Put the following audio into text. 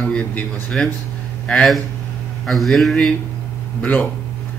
With the Muslims as auxiliary below.